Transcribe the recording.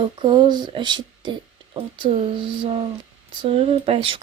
9 eşittir 36. Ben şu.